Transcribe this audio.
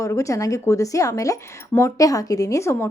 ಚೆನ್ನಾಗಿ ಕುದಿಸಿ ಆಮೇಲೆ ಮೊಟ್ಟೆ ಹಾಕಿದ್ದೀನಿ. ಸೊ.